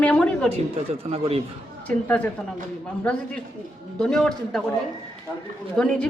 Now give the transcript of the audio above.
Memory গরিব, চিন্তা চেতনা গরিব। চিন্তা চেতনা গরিব। আমরা যদি ধনী হওয়ার চিন্তা করি, ধনী।